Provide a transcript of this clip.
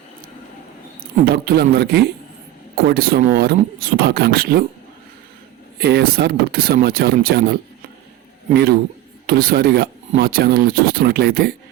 భక్తులందరికీ కోటి సోమవారం శుభాకాంక్షలు. ఏఎస్ఆర్ భక్తి సమాచారం ఛానల్. మీరు తొలిసారిగా మా ఛానల్ని చూస్తున్నట్లయితే.